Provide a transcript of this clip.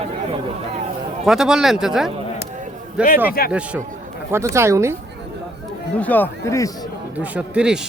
কত বললেন চাচা? 150। 150। কত চাই উনি? 230। 230।